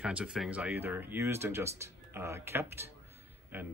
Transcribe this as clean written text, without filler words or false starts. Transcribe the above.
Kinds of things I either used and just kept and